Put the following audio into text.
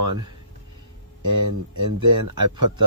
On, and then I put